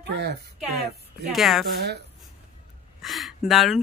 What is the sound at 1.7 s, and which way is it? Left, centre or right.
Speech, right.